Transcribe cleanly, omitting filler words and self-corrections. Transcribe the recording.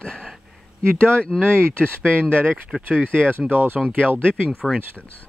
You don't need to spend that extra $2,000 on gal dipping, for instance.